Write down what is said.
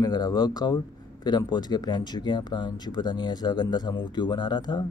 में करा वर्कआउट। फिर हम पहुंच गए प्रियांशु के यहाँ। प्रियांशु पता नहीं ऐसा गंदा सा मुँह क्यों बना रहा था।